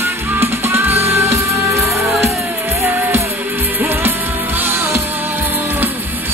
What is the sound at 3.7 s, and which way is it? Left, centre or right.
Music, right.